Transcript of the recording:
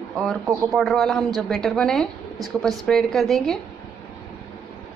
और cocoa powder वाला हम जो बैटर बनाए इसके ऊपर स्प्रेड कर देंगे।